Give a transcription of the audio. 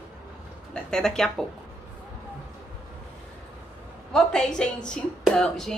Até daqui a pouco. Voltei, gente, então.